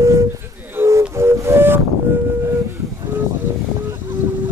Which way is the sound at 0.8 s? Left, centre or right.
Right.